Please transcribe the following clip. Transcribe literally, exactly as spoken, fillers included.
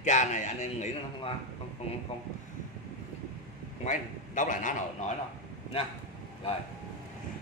Cha này anh em nghĩ nó không không không không không mấy đấu lại nó nổi nổi đâu nha. Rồi.